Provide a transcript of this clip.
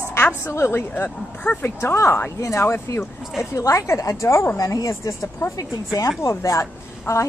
Absolutely a perfect dog. You know, if you like a Doberman, he is just a perfect example of that.